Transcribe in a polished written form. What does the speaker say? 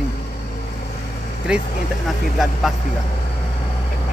Três que entra na cidade de Pastilha.